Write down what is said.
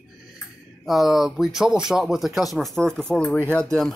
We troubleshot with the customer first before we had them